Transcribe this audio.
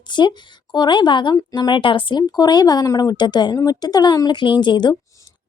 കുറേ ഭാഗം നമ്മുടെ ടെറസിലും കുറേ ഭാഗം നമ്മുടെ മുറ്റത്തുമായിരുന്നു. മുറ്റത്തുള്ളത് നമ്മൾ ക്ലീൻ ചെയ്തു.